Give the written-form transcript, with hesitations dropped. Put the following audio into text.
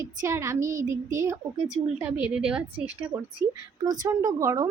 আর আমি এই দিক দিয়ে ওকে চুলটা বেঁধে দেওয়ার চেষ্টা করছি। প্রচণ্ড গরম।